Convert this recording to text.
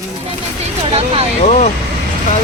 थोड़ा खाए. हो.